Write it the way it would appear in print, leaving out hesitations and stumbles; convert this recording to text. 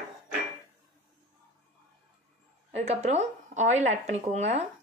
அதுக்கப்புறம் oil add பண்ணிக்கோங்க.